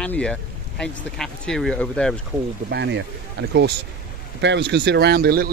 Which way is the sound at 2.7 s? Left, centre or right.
Right.